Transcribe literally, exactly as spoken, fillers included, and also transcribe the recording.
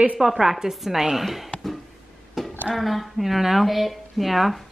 Baseball practice tonight. I don't know. You don't know? Hit. Yeah.